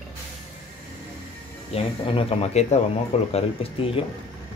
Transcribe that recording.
Ya en nuestra maqueta vamos a colocar el pestillo.